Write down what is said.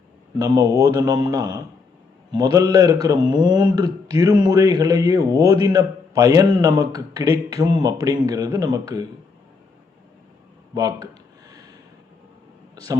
நம்ம ஓதுனோம்னா முதல்ல இருக்கிற 3 திருமுறைகளையே ஓதின பயன் நமக்கு கிடைக்கும் அப்படிங்கிறது நமக்கு வாக்கு.